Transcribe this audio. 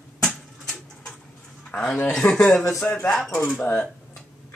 I don't know if I said that one, but.